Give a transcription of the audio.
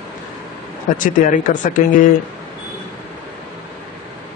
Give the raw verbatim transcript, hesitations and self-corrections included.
अच्छी तैयारी कर सकेंगे।